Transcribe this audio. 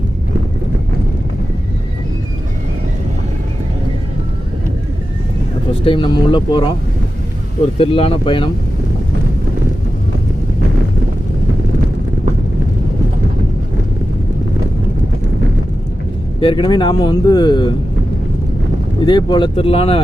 First time நம்ம உள்ளே போகிறோம். ஒரு த்ரில்லான பயணம். ஏற்கனவே நாம் வந்து இதே போல் த்ரில்லான